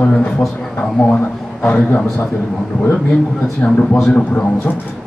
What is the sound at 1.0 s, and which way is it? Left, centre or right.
A man's voice, centre.